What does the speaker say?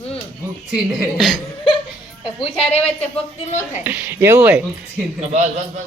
ભૂખથી નહીં. તો પૂછા રેવાય તે ભક્તિ ન થાય. એવું હોય. ભૂખથી નહીં. બસ બસ બસ.